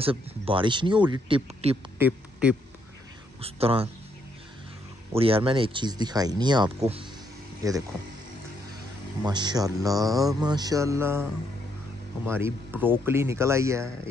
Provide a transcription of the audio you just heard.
सब बारिश नहीं हो रही, tip tip tip tip उस तरह। और यार मैंने एक चीज़ दिखाई नहीं है आपको, ये देखो माशाल्लाह माशाल्लाह हमारी ब्रोकली निकल आई है।